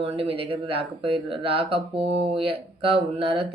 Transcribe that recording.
ఉండి మీ దగ్గరికి రాకపోక ఉన్నారో.